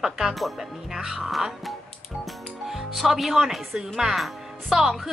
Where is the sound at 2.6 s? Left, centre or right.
Centre.